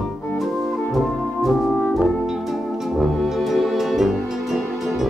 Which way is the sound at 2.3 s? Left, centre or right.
Centre.